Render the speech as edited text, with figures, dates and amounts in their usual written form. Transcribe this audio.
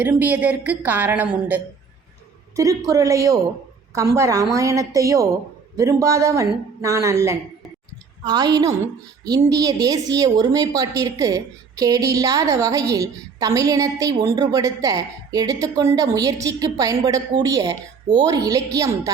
விரும்பியதற்குக் காரணமுண்டு. திருக்குறளையோ கம்பராமாயணத்தையோ விரும்பாதவன் நான் அல்லன். ஆயினும் இந்திய தேசிய ஒருமைப்பாட்டிற்குக் கேடில்லாத வகையில் தமிழினத்தை ஒன்றுபடுத்த எடுத்துக்கொண்ட முயற்சிக்குப் பயன்படக்கூடிய ஓர் இலக்கியம்.